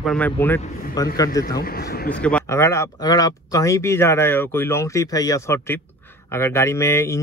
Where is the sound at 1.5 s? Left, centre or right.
Left.